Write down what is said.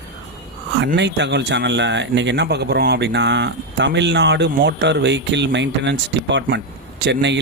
அன்னை தகவல் சேனலில் இன்றைக்கி என்ன பார்க்க போகிறோம் அப்படின்னா, Tamil Nadu motor vehicle maintenance department சென்னையில்.